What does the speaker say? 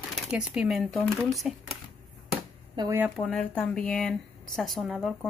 Que es pimentón dulce. Le voy a poner también sazonador con